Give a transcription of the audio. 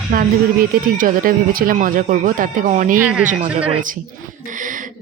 বান্ধবীর বিয়েতে ঠিক যতটা ভেবেছিলাম মজা করব, তার থেকে অনেক বেশি মজা করেছি।